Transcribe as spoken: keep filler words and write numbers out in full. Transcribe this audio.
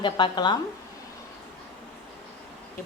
பார்க்கலாம்.